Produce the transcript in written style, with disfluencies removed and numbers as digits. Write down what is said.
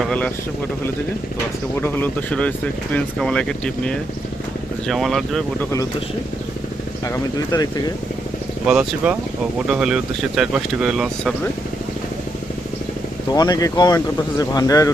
সকালে আসছে পটুয়াখালী থেকে। তো আজকে পটুয়াখালীর উদ্দেশ্যে রয়েছে প্রিন্স কামাল একের টিপ নিয়ে জামাল আর যাবে পটুয়াখালীর উদ্দেশ্যে। আগামী 2 তারিখ থেকে গলাচিপা ও পটুয়াখালীর উদ্দেশ্যে 4-5টি করে লঞ্চ ছাড়বে। তো অনেকে কমেন্ট করতেছে যে ভান্ডারি।